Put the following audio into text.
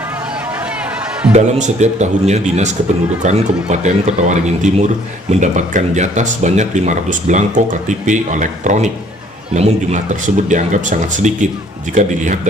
Dalam setiap tahunnya, Dinas Kependudukan Kabupaten Kotawaringin Timur mendapatkan jatah sebanyak 500 belangko KTP elektronik. Namun jumlah tersebut dianggap sangat sedikit jika dilihat.